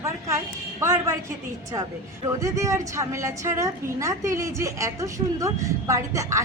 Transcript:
একবার খায় বারবার খেতে ইচ্ছা হবে। রোদে দেওয়ার ঝামেলা ছাড়া বিনা তেলে যে এত সুন্দর বাড়িতে।